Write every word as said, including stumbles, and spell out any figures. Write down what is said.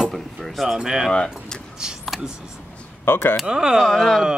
Open it first. Oh man. All right. This is. Okay. Oh.